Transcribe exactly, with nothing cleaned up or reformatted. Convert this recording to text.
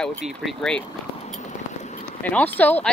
That would be pretty great. And also, I